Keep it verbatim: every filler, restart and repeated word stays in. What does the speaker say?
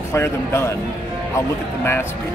Declare them done. I'll look at the mass reader.